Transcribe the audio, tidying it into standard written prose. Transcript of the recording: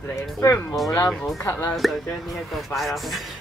你啦。不如唔好啦，唔好 cut 啦，就將呢一個擺落去。